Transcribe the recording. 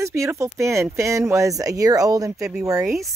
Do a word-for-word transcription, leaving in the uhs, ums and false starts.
This is beautiful Finn. Finn was a year old in February.